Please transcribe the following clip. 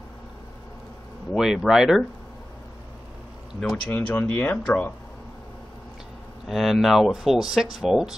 Way brighter. No change on the amp draw. And now a full 6 volts.